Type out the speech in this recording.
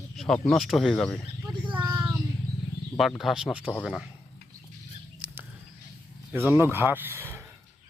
সব নষ্ট হয়ে যাবে, বাট ঘাস নষ্ট হবে না। এজন্য ঘাস।